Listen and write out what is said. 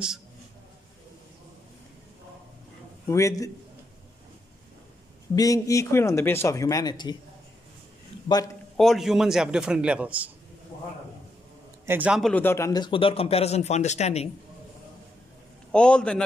With being equal on the basis of humanity, but all humans have different levels. Example, without comparison for understanding, all the